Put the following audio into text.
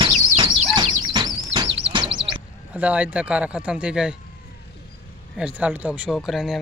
ادا اڄ دا کارا ختم تھی ڳئے۔ رزلٹ تہاکوں شو کریندے ہیں۔